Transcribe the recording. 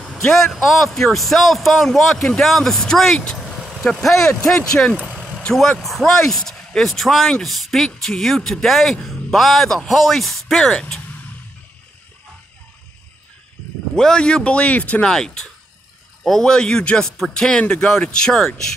Get off your cell phone walking down the street to pay attention to what Christ is trying to speak to you today by the Holy Spirit. Will you believe tonight? Or will you just pretend to go to church?